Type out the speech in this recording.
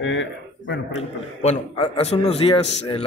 Bueno, pregúntale. Bueno, hace unos días la